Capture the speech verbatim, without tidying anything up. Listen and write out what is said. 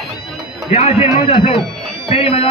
ياسين منهنجا سو پهرين.